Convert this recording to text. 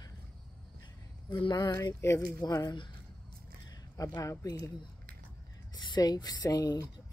Remind everyone about being safe, sane,